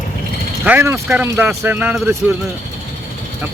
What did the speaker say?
Hi നമസ്കാരം, ദാസനാണ് തൃശ്ശൂരിൽ നിന്ന്. ഞാൻ.